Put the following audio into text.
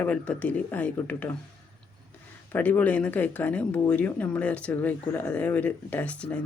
വലുപ്പത്തിൽ ആയി കിട്ടും കേട്ടോ. അടിപൊളിയെന്ന് കഴിക്കാൻ ഭൂരിയും നമ്മൾ ഇറച്ചിയൊക്കെ കഴിക്കൂല, അതേ ഒരു ടേസ്റ്റിലായിരുന്നു.